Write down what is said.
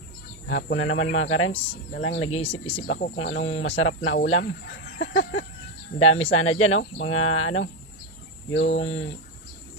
Hapon na naman mga karems. Dalang nag-iisip-isip ako kung anong masarap na ulam. Ang dami sana dyan, no? Mga ano, yung